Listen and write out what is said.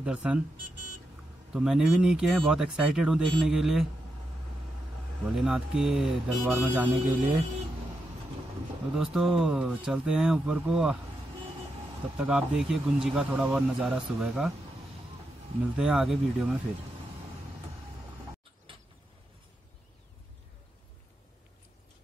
दर्शन तो मैंने भी नहीं किए हैं, बहुत एक्साइटेड हूँ देखने के लिए, भोलेनाथ के दरबार में जाने के लिए। तो दोस्तों चलते हैं ऊपर को, तब तक आप देखिए गुंजी का थोड़ा बहुत नज़ारा सुबह का। मिलते हैं आगे वीडियो में फिर।